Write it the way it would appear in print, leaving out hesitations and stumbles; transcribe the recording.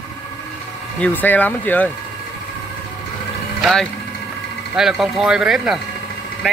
Nhiều xe lắm anh chị ơi. Đây. Đây là con Ford Everest nè.